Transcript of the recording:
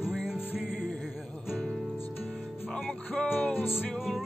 Green fields from a cold steel.